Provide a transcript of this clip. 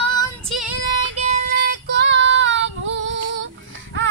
ছিঁড়ে গেলে কভু।